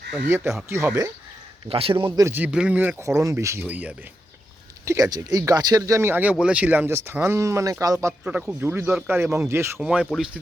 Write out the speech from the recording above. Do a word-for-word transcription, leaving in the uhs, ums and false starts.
ইয়েতে কী হবে, গাছের মধ্যে জিব্রেলিনের ক্ষরণ বেশি হয়ে যাবে, ঠিক আছে। এই গাছের যে আমি আগে বলেছিলাম যে স্থান মানে কালপাত্রটা খুব জরুরি দরকার এবং যে সময় পরিস্থিতি।